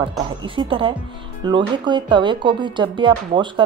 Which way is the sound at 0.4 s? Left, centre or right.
Right.